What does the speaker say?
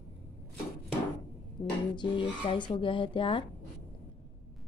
लीजिए, ये स्लाइस हो गया है तैयार।